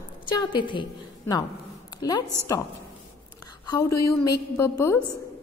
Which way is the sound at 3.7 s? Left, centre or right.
Centre.